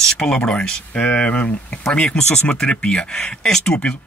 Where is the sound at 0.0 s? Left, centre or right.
Centre.